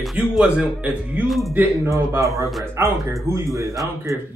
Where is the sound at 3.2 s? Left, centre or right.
Right.